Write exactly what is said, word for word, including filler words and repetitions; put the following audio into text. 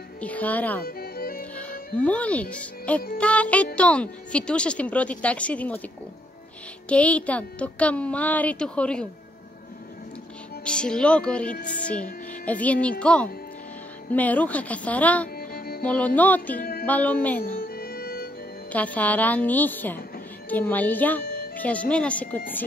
Η Χαρά. Μόλις επτά ετών φοιτούσε στην πρώτη τάξη δημοτικού και ήταν το καμάρι του χωριού. Ψηλό κορίτσι, ευγενικό, με ρούχα καθαρά, μολονότι μπαλωμένα. Καθαρά νύχια και μαλλιά πιασμένα σε κοτσί.